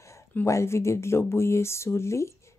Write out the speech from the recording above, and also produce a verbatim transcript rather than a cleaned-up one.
M pral vide dlo bouyi sou li.